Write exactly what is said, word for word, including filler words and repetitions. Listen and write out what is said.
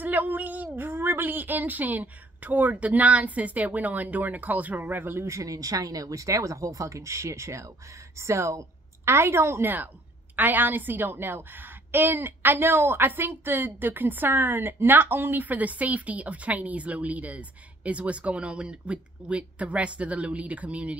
Slowly dribbly inching toward the nonsense that went on during the Cultural Revolution in China, which that was a whole fucking shit show. So I don't know. I honestly don't know. And I know, I think the, the concern, not only for the safety of Chinese Lolitas, is what's going on with, with, with the rest of the Lolita community.